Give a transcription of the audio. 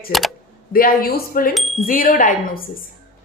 They are useful in serodiagnosis.